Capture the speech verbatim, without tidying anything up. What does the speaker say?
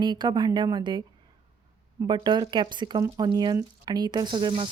आणि एका भांड्यामध्ये butter, capsicum, onion आणि इतर सगळे मसाले.